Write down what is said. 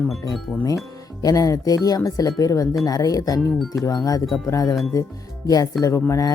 மட்டும் எப்போவுமே. ஏன்னா தெரியாமல் சில பேர் வந்து நிறைய தண்ணி ஊற்றிடுவாங்க. அதுக்கப்புறம் அதை வந்து கேஸில் ரொம்ப நேரம்.